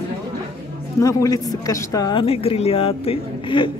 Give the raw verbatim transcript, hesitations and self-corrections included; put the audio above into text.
На улице каштаны, гриляты.